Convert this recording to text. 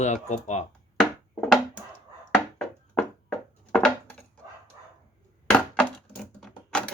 เอากบออก